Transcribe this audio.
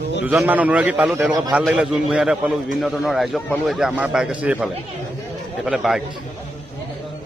দুজনমান অনুৰাগী পালোঁ, তেওঁলোকক ভাল লাগিলে। জোন ভূঞাদাক পালোঁ, বিভিন্ন ধৰণৰ ৰাইজক পালোঁ। এতিয়া আমাৰ বাইক আছে এইফালে, এইফালে বাইক।